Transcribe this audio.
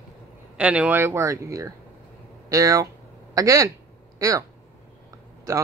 Anyway, why are you here? Ew. Again. Ew. Don't.